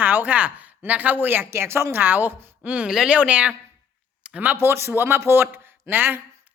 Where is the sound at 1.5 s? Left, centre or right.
Right.